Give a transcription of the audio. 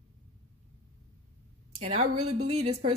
And I really believe this person